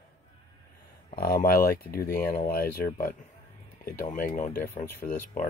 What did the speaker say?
I like to do the analyzer, but it don't make no difference for this part.